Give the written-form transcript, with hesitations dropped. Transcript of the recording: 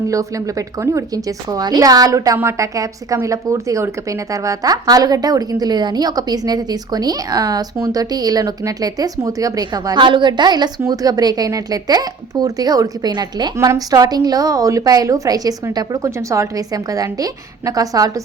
లో ఫ్లేమ్ లో పెట్టుకొని ఉడికించేసుకోవాలి. ఇలా ఆలు, టమాటా, క్యాప్సికమ్ ఇలా పూర్తిగా ఉడికిపోయిన తర్వాత ఆలుగడ్డ ఉడికింది లేదని ఒక పీస్ అయితే తీసుకొని స్పూన్ తోటి ఇలా నొక్కినట్లయితే స్మూత్ గా బ్రేక్ అవ్వాలి. ఆలుగడ్డ ఇలా స్మూత్ గా బ్రేక్ అయినట్లయితే పూర్తిగా ఉడికిపోయినట్లే. మనం స్టార్టింగ్ లో ఉల్లిపాయలు ఫ్రై చేసుకునేటప్పుడు కొంచెం సాల్ట్ వేసాం కదండి, నాకు ఆ సాల్ట్.